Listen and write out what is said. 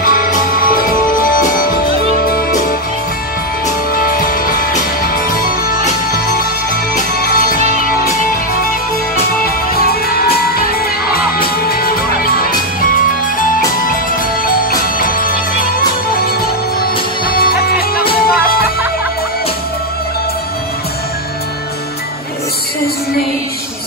This is me.